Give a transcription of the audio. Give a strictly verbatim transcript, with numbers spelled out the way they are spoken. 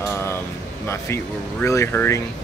Um, my feet were really hurting.